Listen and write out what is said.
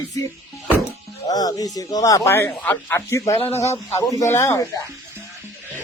เออมีสิทธิ์ก็ว่าไปอัดคลิปไว้แล้วนะครับอัดคลิปไว้แล้ว